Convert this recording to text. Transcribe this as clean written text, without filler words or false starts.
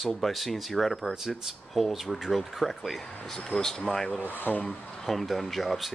Sold by CNCRouter Parts, its holes were drilled correctly, as opposed to my little home done jobs.